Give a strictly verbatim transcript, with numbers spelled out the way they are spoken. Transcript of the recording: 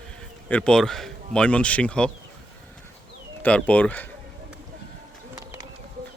এরপর ময়মনসিংহ, তারপর।